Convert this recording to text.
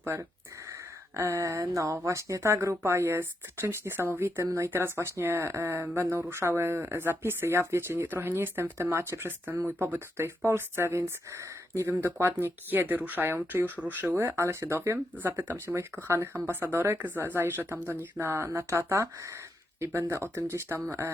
No, właśnie ta grupa jest czymś niesamowitym. No i teraz właśnie będą ruszały zapisy. Ja, wiecie, trochę nie jestem w temacie przez ten mój pobyt tutaj w Polsce, więc nie wiem dokładnie, kiedy ruszają, czy już ruszyły, ale się dowiem. Zapytam się moich kochanych ambasadorek, zajrzę tam do nich na czata i będę o tym gdzieś tam.